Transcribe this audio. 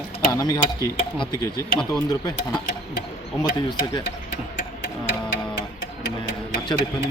ನಮಗೆ ಅಕ್ಕಿ 10 ಕೆಜಿ ಮತ್ತು 1 ರೂಪಾಯಿ ಹಣ 9 ದಿವಸಕ್ಕೆ 1,20,000.